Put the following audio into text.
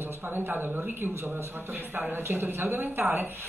Sono spaventato, l'ho richiuso, me lo sono fatto prestare dal centro di salute mentale.